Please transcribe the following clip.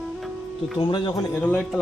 তো তোমরা যখন এরোলাইটটা